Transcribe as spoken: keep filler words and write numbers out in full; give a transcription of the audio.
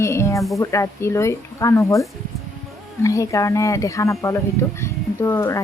বহুত ৰাতিলৈ থকা নহ'ল, সেইকাৰণে দেখা নাপালোঁ সেইটো। কিন্তু।